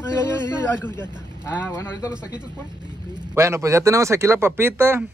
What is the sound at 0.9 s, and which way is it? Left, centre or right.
Speech, centre.